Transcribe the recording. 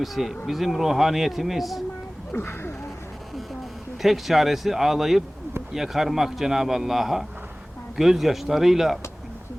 Bizim ruhaniyetimiz tek çaresi ağlayıp yakarmak Cenab-ı Allah'a, gözyaşlarıyla.